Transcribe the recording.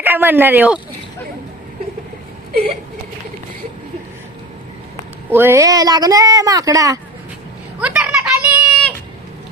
काय म्हणणार आहे हो? ओय, लागले माकडा. उतर ना खाली.